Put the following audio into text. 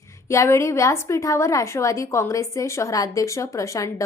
यावेळी व्यासपीठावर राष्ट्रवादी काँग्रेसचे शहराध्यक्ष प्रशांत.